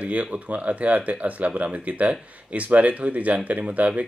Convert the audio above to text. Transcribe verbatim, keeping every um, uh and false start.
करियै उत्थुआं हथेआर ते असला बरामद कीता ऐ। इस बारै थ्होई दी जानकारी मताबक।